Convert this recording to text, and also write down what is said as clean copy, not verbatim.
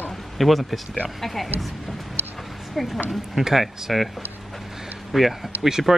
It wasn't pissing down. Okay, it was sprinkling. Okay, so we should probably